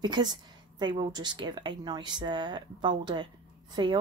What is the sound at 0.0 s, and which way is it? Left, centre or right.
Speech, centre.